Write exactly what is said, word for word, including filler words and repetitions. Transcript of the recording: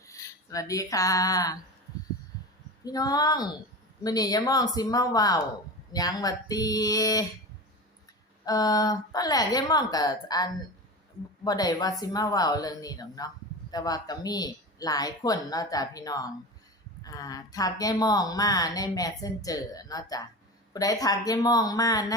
สวัสดีค่ะ พี่น้องมื้อนี้ยายมองสิมาเว้าหยังว่าติ เอ่อตอนแรกยายมองก็อัน บ่ได้ว่าสิมาเว้าเรื่องนี้ดอกเนาะแต่ว่าก็มีหลายคนเนาะจ้ะพี่น้อง อ่าทักยายมองมาใน Messenger เนาะจ้ะผู้ใดทักยายมองมาใน